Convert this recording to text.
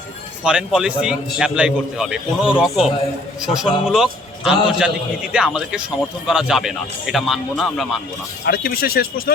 Foreign policy apply করতে হবে। কোনো রকম শোষণমূলক আন্তর্জাতিক নীতিতে আমাদেরকে সমর্থন করা যাবে না, এটা মানব না, আমরা মানব না। আরেকটি বিষয়, শেষ প্রশ্ন।